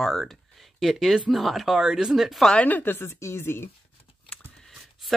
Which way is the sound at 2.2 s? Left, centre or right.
Centre.